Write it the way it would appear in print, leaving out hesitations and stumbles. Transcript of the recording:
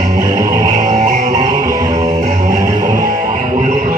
(no speech)